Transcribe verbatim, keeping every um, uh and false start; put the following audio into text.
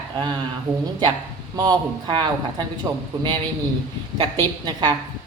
หุงจากหม้อหุงข้าวค่ะท่านผู้ชมคุณแม่ไม่มีกระติบนะคะ